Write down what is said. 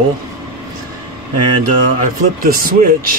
And I flipped the switch.